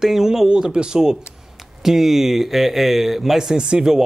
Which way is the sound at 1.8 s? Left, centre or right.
Centre.